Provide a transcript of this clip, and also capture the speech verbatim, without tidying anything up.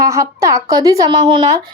हा हप्ता कधी जमा होणार?